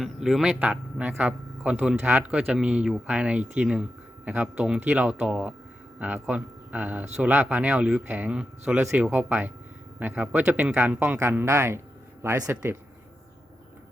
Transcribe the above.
หรือไม่ตัดนะครับ control charge ก็จะมีอยู่ภายในอีกทีหนึ่งนะครับ ตรงที่เราต่อ solar panel หรือแผงโซลาร์เซลล์เข้าไป นะครับ ก็จะเป็นการป้องกันได้หลาย step.